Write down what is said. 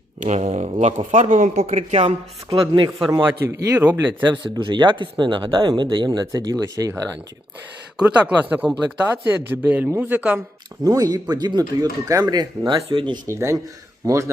Лакофарбовим покриттям складних форматів і роблять це все дуже якісно. І нагадаю, ми даємо на це діло ще й гарантію. Крута класна комплектація, JBL музика. Ну і подібну Toyota Camry на сьогоднішній день можна.